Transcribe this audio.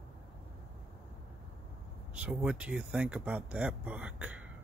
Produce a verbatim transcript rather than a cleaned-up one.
So what do you think about that book?